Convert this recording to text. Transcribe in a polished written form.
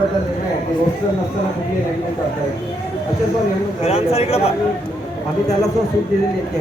निर्णय आहे की रोस्टर नसताना कुठली नेमणूक करता येत, असे सुद्धा नेमणूक झालेली आहे. आम्ही त्याला सुद्धा सूट दिलेली आहे.